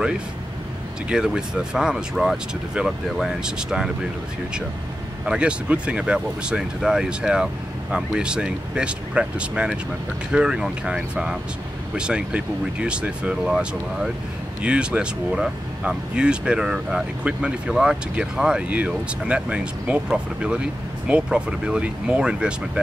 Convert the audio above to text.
Reef, together with the farmers' rights to develop their land sustainably into the future. And I guess the good thing about what we're seeing today is how we're seeing best practice management occurring on cane farms. We're seeing people reduce their fertiliser load, use less water, use better equipment, if you like, to get higher yields, and that means more profitability, more profitability, more investment back.